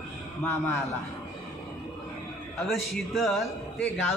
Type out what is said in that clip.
मामा आला. अगं शीतल, ते गाव.